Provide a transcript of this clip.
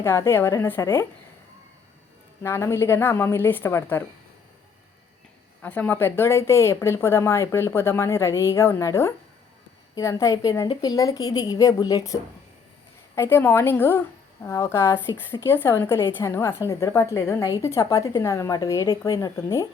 కాదు, ఎవరైనా సరే నాన్నమ్మ ఇల్లు కన్నా అమ్మమ్మ ఇల్లు ఇష్టపడతారు. అసలు మా పెద్దోడైతే ఎప్పుడు వెళ్ళిపోదామా ఎప్పుడు వెళ్ళిపోదామా అని రెడీగా ఉన్నాడు. ఇదంతా అయిపోయిందండి. పిల్లలకి ఇవే బుల్లెట్స్. అయితే మార్నింగ్ ఒక 6కి 7కి లేచాను. అసలు నిద్ర పట్టలేదు. నైట్ చపాతీ తిన్నాను అనమాట, వేడి ఎక్కువైనట్టుంది.